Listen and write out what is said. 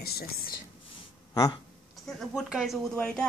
It's just... Huh? Do you think the wood goes all the way down?